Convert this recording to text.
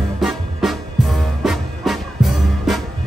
(no speech)